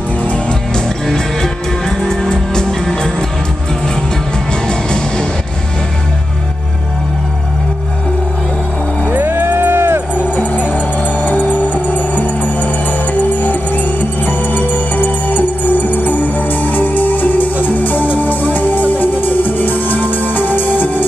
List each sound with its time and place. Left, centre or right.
0.2 s music: left
0.7 s music: centre
4.5 s music: centre
9.2 s music: right
11.2 s music: left